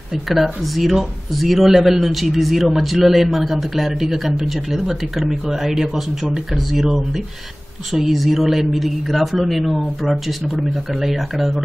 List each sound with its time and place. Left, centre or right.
0.3 s a man's voice: centre